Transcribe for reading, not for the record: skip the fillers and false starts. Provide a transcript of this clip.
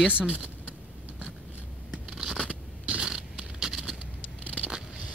Весом.